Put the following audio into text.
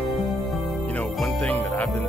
You know, one thing that I've been